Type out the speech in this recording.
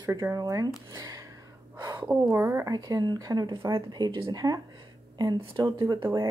For journaling. Or I can kind of divide the pages in half and still do it the way